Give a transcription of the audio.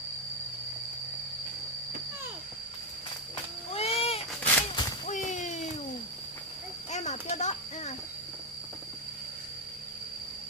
Ui, ui. Em à, chưa đó, em à.